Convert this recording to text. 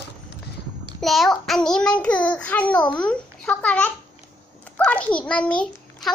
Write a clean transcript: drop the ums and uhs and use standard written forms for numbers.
แล้วอันนี้มันคือขนมช็อกโกแลต ก้อนหินมันมี